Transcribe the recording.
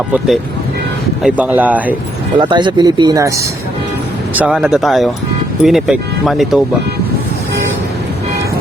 Puti. Ay ibang lahi. Wala tayo sa Pilipinas. Sa Canada tayo. Winnipeg, Manitoba.